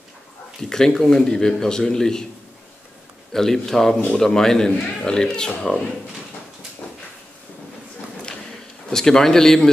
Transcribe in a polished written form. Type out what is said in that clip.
Die Kränkungen, die wir persönlich erlebt haben oder meinen, erlebt zu haben. Das Gemeindeleben